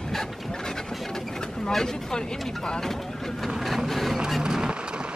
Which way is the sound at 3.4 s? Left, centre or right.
Centre.